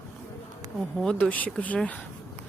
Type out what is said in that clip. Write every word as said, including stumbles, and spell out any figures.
Ого, дощик вже.